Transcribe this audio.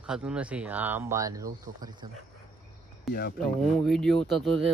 ખાતું નથી. આ આંબા ને જોઉં તો ખરી તમે. હું વિડીયો ઉતારતો.